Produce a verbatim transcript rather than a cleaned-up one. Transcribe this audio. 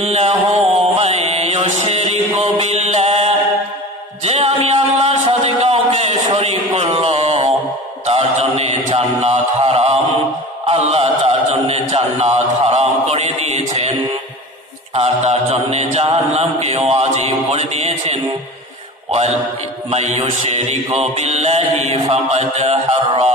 ইন্নাহু মান ইউশরিকু বিল্লাহ, যে আমি আল্লাহর সাথে কাউকে শরীক করলো তার জন্য জান্নাত হারাম। আল্লাহ তার জন্য জান্নাত হারাম করে দিয়েছেন আর তার জন্য জাহান্নামকে ওয়াজিব করে দিয়েছেন। ওয়াল মান ইউশরিকু বিল্লাহি ফাকাদ হাররাম।